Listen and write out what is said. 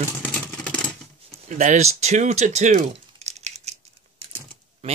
That is 2-2.